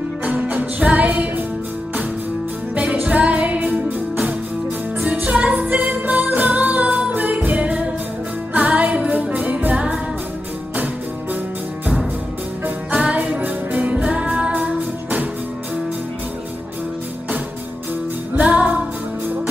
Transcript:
And try, baby, try to trust in my love again. I will be glad. I will be glad. Love.